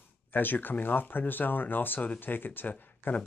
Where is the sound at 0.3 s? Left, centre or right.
Left.